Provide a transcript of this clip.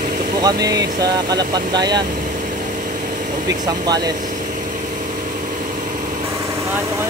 Dito po kami sa Calapandayan, Subic, Zambales. Samahan nyo kami.